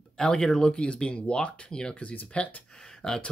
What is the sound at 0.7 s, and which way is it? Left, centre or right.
Speech, left.